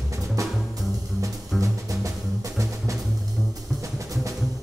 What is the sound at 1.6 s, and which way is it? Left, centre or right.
Music, right.